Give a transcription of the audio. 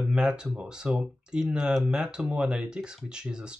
Matomo. So in Matomo Analytics, which is a